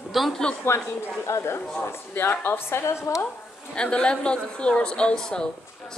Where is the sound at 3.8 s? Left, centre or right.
Centre.